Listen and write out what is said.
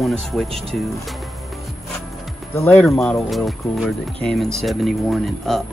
Want to switch to the later model oil cooler that came in 71 and up.